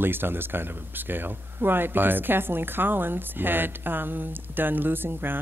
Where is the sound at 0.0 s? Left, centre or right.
Right.